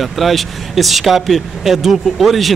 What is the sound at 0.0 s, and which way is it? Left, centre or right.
Speech, centre.